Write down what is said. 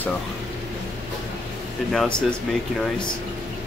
So it now says making ice.